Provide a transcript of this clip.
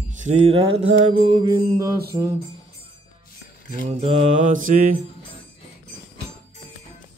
Shri Radha Gobinda ଦାସେ।